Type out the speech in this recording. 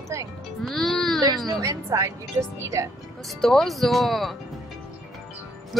Thing. There's no inside. You just eat it. Gostoso.